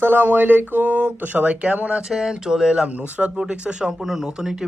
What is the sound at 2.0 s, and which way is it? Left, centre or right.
Speech, centre.